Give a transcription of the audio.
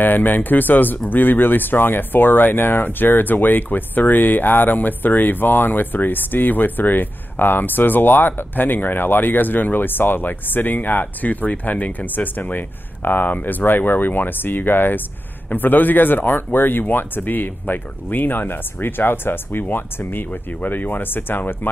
And Mancuso's really, really strong at 4 right now. Jared's awake with 3, Adam with 3, Vaughn with 3, Steve with 3. So there's a lot pending right now. A lot of you guys are doing really solid. Like sitting at 2, 3 pending consistently is right where we want to see you guys. And for those of you guys that aren't where you want to be, like lean on us, reach out to us. We want to meet with you, whether you want to sit down with